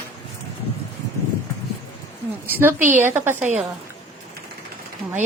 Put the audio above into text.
Snoopy, ito pa sa'yo.